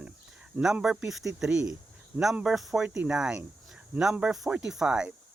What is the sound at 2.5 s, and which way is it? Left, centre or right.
Speech, centre.